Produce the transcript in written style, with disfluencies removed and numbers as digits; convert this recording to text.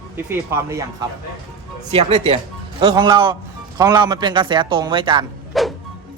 พี่ฟี่พร้อมหรือยังครับ เสียบเลยเตี๋ยเออของเรามันเป็นกระแสตรงไว้จาน